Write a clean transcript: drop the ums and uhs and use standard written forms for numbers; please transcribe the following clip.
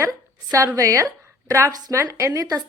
Surveyor, draughtsman എന്നീ.